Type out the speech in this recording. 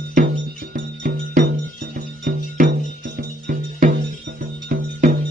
(no speech)